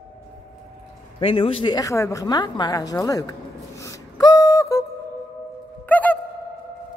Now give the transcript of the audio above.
Ik weet niet hoe ze die echo hebben gemaakt, maar dat is wel leuk. Koek, koek. Koek, koek.